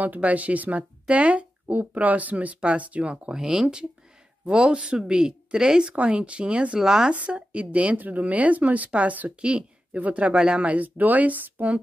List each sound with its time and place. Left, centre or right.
0.0 s speech: right; by 7.2 s centre
7.2 s speech: right